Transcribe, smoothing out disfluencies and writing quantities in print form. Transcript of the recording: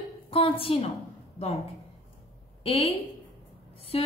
Continent. Donc, et ce.